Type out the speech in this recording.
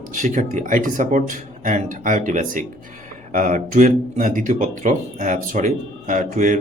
শিক্ষার্থী, IT support and IoT basic 2 এর দ্বিতীয় পত্র, সরি, 2 এর।